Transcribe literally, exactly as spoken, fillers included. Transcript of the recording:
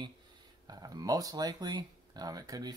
Uh, most likely, um, it could be.